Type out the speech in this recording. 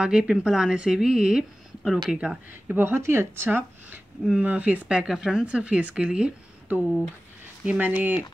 आगे पिंपल आने से भी ये रोकेगा। ये बहुत ही अच्छा फेस पैक है फ्रेंड्स फेस के लिए। तो ये मैंने।